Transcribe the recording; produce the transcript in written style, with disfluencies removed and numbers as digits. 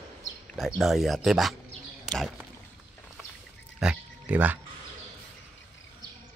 Đấy, đời T3. Đấy. Đây, T3.